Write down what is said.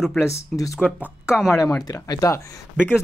Plus ನೀವು score ಪಕ್ಕಾ ಮಾಡೇ ಮಾಡ್ತೀರಾ, ಆಯಿತಾ? Because.